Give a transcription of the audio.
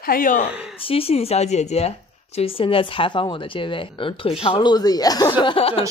还有七信小姐姐，就现在采访我的这位，腿长路子野。这。